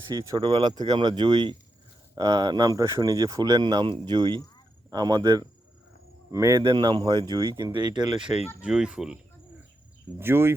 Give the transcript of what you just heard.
ছোটোবেলা থেকে আমরা জুঁই নামটা শুনি যে ফুলের নাম জুঁই, আমাদের মেয়েদের নাম হয় জুঁই, কিন্তু এইটা হলো সেই জুঁই ফুল। জুঁই।